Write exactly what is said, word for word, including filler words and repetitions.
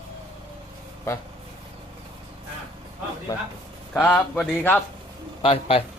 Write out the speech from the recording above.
ไป ไป ครับสวัสดีครับ ไปไป